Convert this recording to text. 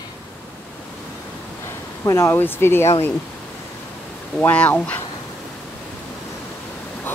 When I was videoing. Wow.